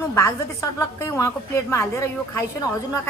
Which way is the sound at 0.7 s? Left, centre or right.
Centre.